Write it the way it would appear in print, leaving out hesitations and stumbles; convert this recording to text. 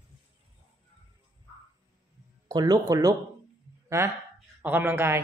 ขนลุกขนลุก นะ ออกกำลังกาย